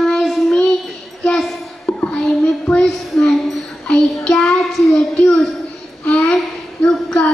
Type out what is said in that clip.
Me? Yes, I am a policeman. I catch the thieves and look.